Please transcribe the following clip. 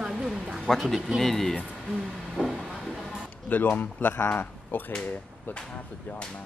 วัตถุดิบที่นี่ดี โดยรวมราคาโอเค รสชาติสุดยอดมาก